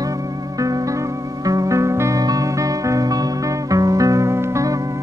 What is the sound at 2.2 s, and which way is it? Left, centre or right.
Music, right.